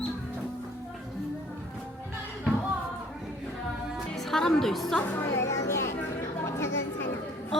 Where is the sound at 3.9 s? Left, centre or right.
Centre.